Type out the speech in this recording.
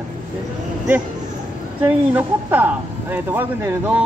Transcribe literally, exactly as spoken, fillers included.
です。で、ちなみに残った、えーと、ワグネルの。